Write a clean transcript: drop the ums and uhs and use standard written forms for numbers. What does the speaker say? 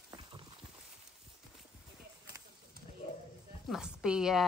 Must be, yeah.